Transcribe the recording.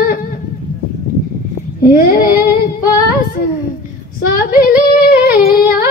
हे पास सबले।